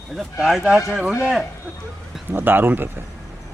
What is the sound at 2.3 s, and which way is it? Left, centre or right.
Speech, right.